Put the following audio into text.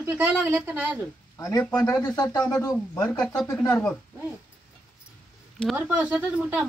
पिकायला लागलेत का नाही अजून? आणि 15 दिवसात टोमॅटो भर कच्चा पिकणार बघ. होय. भर पावसातच मग.